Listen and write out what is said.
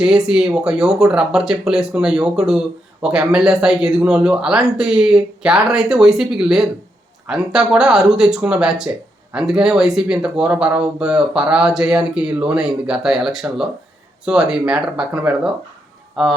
చేసి ఒక యువకుడు, రబ్బర్ చెప్పులు వేసుకున్న యువకుడు ఒక ఎమ్మెల్యే స్థాయికి ఎదిగిన వాళ్ళు, అలాంటి క్యాడర్ అయితే వైసీపీకి లేదు. అంతా కూడా అరువు తెచ్చుకున్న బ్యాచే. అందుకనే వైసీపీ ఇంత ఘోర పరాజయానికి లోనైంది గత ఎలక్షన్లో. సో అది మ్యాటర్ పక్కన పెడదాం.